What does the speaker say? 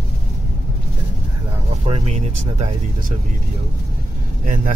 Naka 4 minutes na tayo dito sa video. And